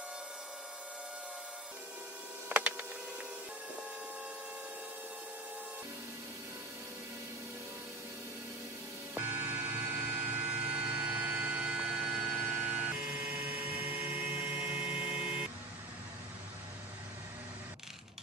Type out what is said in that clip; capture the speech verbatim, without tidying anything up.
(no speech)